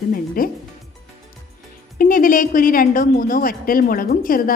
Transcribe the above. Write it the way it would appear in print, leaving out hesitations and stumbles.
ന്നുണ്ട്. പിന്നെ ഇതിലേക്കൊരു രണ്ടോ മൂന്നോ വറ്റൽ മുളകും ചെറുതായി.